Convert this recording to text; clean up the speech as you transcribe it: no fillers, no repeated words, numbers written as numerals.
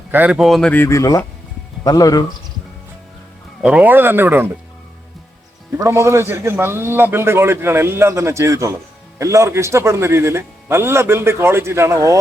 കയറി പോകുന്ന രീതിയിലുള്ള നല്ലൊരു റോഡ് തന്നെ ഇവിടെ ഉണ്ട്. ഇവിടെ മുതൽ ശരിക്കും നല്ല ബിൽഡ് ക്വാളിറ്റിയിലാണ് എല്ലാം തന്നെ ചെയ്തിട്ടുള്ളത്. എല്ലാവർക്കും ഇഷ്ടപ്പെടുന്ന രീതിയിൽ നല്ല ബിൽഡ് ക്വാളിറ്റിയിലാണ്.